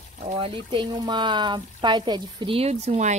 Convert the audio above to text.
Ó, ali tem uma Painted Fields, uma